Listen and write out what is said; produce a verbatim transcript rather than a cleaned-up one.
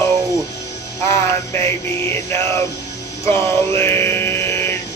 I may be enough falling.